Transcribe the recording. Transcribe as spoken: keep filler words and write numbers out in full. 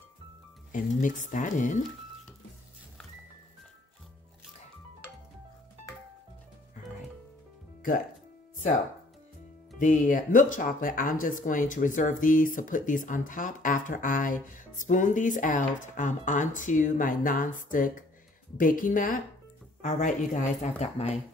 And mix that in. Okay. All right, good. So the milk chocolate, I'm just going to reserve these to put these on top after I spoon these out, um, onto my nonstick baking mat. All right, you guys, I've got my